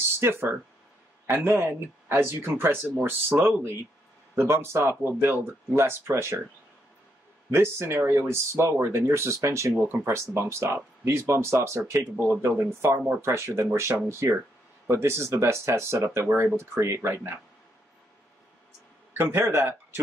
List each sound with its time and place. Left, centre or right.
0.2 s speech: right
7.5 s speech: right
19.1 s speech: right